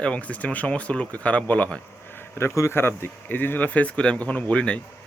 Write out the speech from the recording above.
এবং সিস্টেমের সমস্ত লোককে খারাপ বলা হয়। এটা খুবই খারাপ দিক। এই জিনিসগুলো ফেস করে আমি কখনো বলি নাই।